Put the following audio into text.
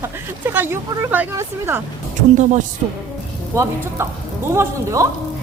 제가 유부를 발견했습니다. 존나 맛있어. 와, 미쳤다. 너무 맛있는데요?